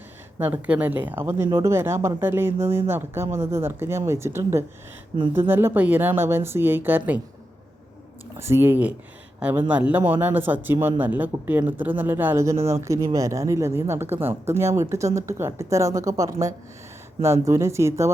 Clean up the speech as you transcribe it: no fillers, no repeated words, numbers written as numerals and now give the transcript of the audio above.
നടക്കണല്ലേ. അവൻ നിന്നോട് വരാൻ പറഞ്ഞിട്ടല്ലേ ഇന്ന് നീ നടക്കാൻ വന്നത്. നിനക്ക് ഞാൻ വെച്ചിട്ടുണ്ട്. എന്ത് നല്ല പയ്യനാണ് അവൻ, CIക്കാരനെ, CIA. അവൻ നല്ല മോനാണ്, സച്ചി മോൻ നല്ല കുട്ടിയാണ്. ഇത്ര നല്ലൊരു ആലോചന നിനക്ക് ഇനി വരാനില്ല. നീ നടക്ക്, നിനക്ക് ഞാൻ വീട്ടിൽ ചെന്നിട്ട് കാട്ടിത്തരാമെന്നൊക്കെ പറഞ്ഞ് നന്ദുവിനെ ചീത്ത.